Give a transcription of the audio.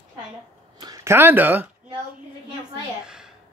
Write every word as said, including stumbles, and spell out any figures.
Kinda. Kinda. No, because I can't play it.